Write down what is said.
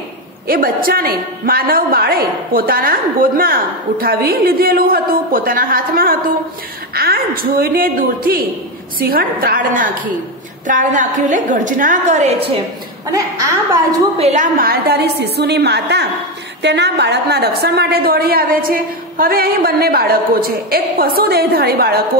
એ બચ્ચાને માનવ બાળે પોતાના ગોદમાં ઉઠાવી લીધેલું હતું, પોતાના હાથમાં હતું. આ જોઈને દૂરથી સિંહણ ત્રાડ નાખી. ત્રાડ નાખી એટલે ગર્જના કરે છે. અને આ બાજુ પેલા માલધારી શિશુની માતા તેના બાળકના રક્ષણ માટે દોડી આવે છે. હવે અહીં બંને બાળકો છે, એક પશુ દેહધારી બાળકો.